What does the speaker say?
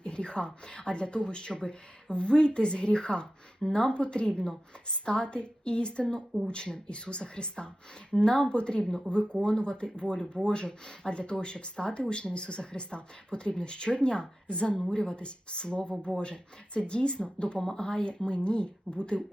Гріха. А для того, щоб вийти з гріха, нам потрібно стати істинно учнем Ісуса Христа. Нам потрібно виконувати волю Божу. А для того, щоб стати учнем Ісуса Христа, потрібно щодня занурюватись в Слово Боже. Це дійсно допомагає мені бути.